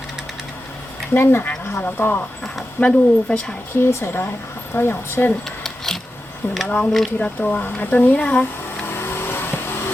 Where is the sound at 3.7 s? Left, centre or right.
Left.